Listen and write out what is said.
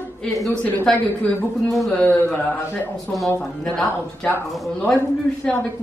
Et donc c'est le tag que beaucoup de monde voilà, a fait en ce moment, enfin les nanas en tout cas. On aurait voulu le faire avec.